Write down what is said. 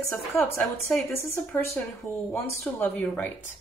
Six of Cups, I would say this is a person who wants to love you right.